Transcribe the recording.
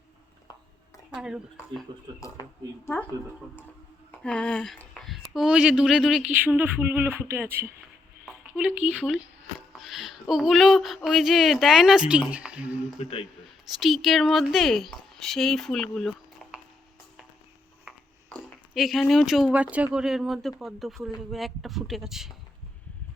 আর হ্যাঁ, হ্যাঁ, ওই যে দূরে দূরে কি সুন্দর ফুলগুলো ফুটে আছে। ওগুলো কি ফুল? ওগুলো ওই যে দেয় না স্টিক, টিউলিপের টাইপের, স্টিকের মধ্যে সেই ফুলগুলো। এখানেও চৌবাচ্চা করে এর মধ্যে পদ্ম ফুল দেখবে একটা ফুটে আছে।